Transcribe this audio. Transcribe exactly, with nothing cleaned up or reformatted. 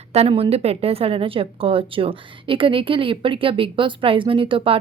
తన ముందు పెట్టేశాడనే చెప్పుకోవచ్చు. ఇక నిఖిల్ ఇప్పటికే big boss praise మనీతో పాటు.